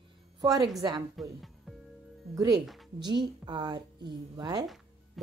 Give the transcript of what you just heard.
For example, grey, G-R-E-Y.